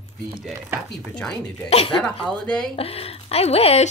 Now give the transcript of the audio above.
V Day. Happy Vagina Day. Is that a holiday? I wish.